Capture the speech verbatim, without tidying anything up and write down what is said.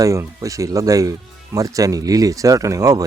પછી લગાવી મરચાંની લીલી ચટણી હો ભાઈ.